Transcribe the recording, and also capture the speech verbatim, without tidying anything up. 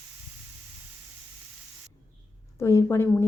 তো এরপরে মুনি।